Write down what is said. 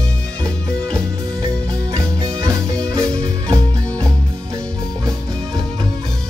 (no speech)